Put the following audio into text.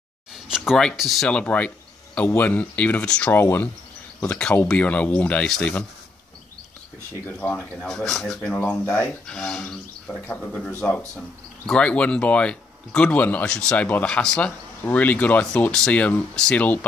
It's great to celebrate a win, even if it's trial win, with a cold beer on a warm day, Stephen. Especially a good Heineken, Albert. It has been a long day, but a couple of good results. And great win by, good win, I should say, by the Hussler. Really good, I thought, to see him settle.